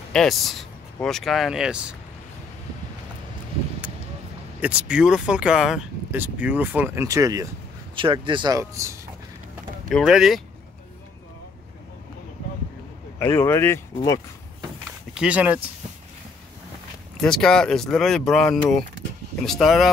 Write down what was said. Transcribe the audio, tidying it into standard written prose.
S, Porsche Cayenne S. It's beautiful car, it's beautiful interior. Check this out. You ready? Are you ready? Look, the keys in it. This car is literally brand new. And start up.